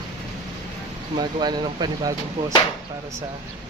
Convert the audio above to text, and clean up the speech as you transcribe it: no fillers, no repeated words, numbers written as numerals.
Gumagawa na ng panibagong poste para sa